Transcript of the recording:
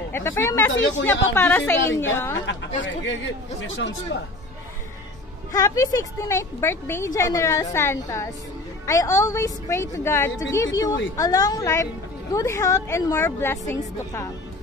Ito po yung message niya po para sa inyo. May sounds pa. Happy 69th birthday, General Santos. I always pray to God to give you a long life, good health, and more blessings to come.